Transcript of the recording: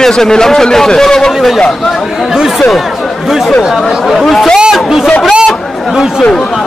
আছে, নিলাম চলি আছে। 200 200 200 200 200।